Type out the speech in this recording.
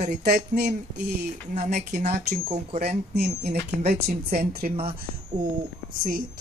Kvalitetnim i na neki način konkurentnim i nekim većim centrima u svijetu.